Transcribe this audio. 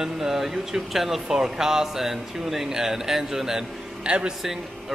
YouTube channel for cars and tuning and engine and everything.